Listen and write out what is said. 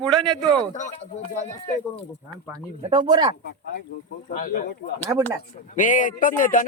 पुढे नेतो. आता उभं राहा. नाही बुडणार. एकटाच नेतो.